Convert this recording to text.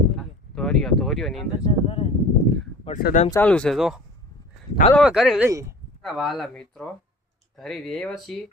ધોરિયો, ધોરિયો ની અંદર વરસાદ આમ ચાલુ છે. તો ચાલો હવે ઘરે જઈએ. વાલા મિત્રો, ઘરે આવ્યા છીએ.